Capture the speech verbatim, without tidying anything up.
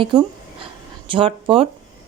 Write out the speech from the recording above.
আলাইকুম। ঝটপট।